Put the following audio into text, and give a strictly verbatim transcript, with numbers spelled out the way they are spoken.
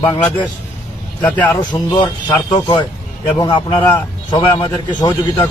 বাংলাদেশ যাতে আরো সুন্দর সার্থক হয় এবং আপনারা সবাই আমাদেরকে সহযোগিতা।